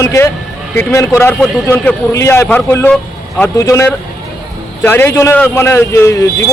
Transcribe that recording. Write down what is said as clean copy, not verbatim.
Treatment করার পর দুজনকে পুরুলিয়া রেফার করলো, আর দুজনের চারজনের মানে জীবন।